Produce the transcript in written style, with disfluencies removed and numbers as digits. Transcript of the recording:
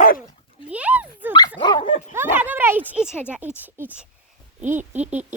Jezu! Dobra, dobra, idź, idź, Hedzia, idź, idź. I.